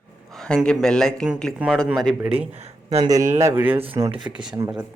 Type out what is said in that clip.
ಹಾಗೆ bell icon click ಮಾಡೋದು ಮರಿಬೇಡಿ, ನಂದೆಲ್ಲ ವೀಡಿಯೋಸ್ ನೋಟಿಫಿಕೇಷನ್ ಬರುತ್ತೆ.